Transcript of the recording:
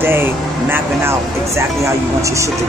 Day mapping out exactly how you want your shit to